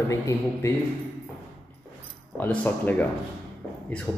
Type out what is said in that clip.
Também tem roupeiro. Olha só que legal. Esse